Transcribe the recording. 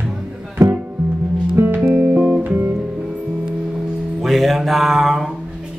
Well now.